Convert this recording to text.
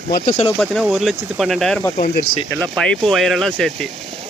மொத்த செலவு பார்த்தீங்கன்னா 1,12,000 பக்கம் வந்துருச்சு. எல்லாம் பைப்பு ஒயரெல்லாம் சேர்த்து.